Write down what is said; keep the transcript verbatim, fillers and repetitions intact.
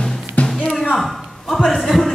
因为吼，我本来是咧。